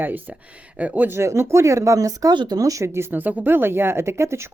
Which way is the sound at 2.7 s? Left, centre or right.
Right.